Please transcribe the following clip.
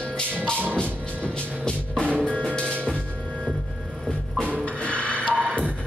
(no speech)